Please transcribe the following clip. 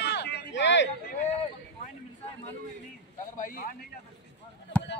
Point मिलता है मालूम है नहीं, बाहर नहीं जा सकते।